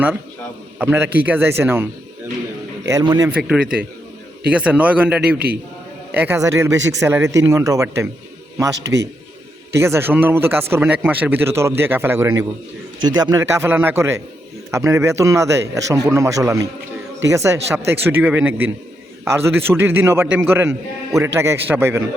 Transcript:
আপনারা কী কাজ আইছেন এখন? অ্যালুমিনিয়াম ফ্যাক্টরিতে, ঠিক আছে? 9 ঘন্টা duty, 1000 Real basic salary, 3 ঘন্টা overtime must be, ঠিক আছে? সুন্দর মতো কাজ করবেন, এক মাসের ভিতরে তলব দিয়ে কাফেলা করে নিব। যদি আপনার কাফেলা না করে, আপনার বেতন না দেয়, আর সম্পূর্ণ মাসল আমি, ঠিক আছে? সাপ্তাহিক ছুটি পাবেন একদিন। আর যদি ছুটির দিন ওভারটাইম করেন, ওটার টাকা এক্সট্রা পাইবেন।